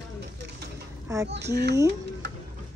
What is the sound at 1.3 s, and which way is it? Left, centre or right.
Speech, right.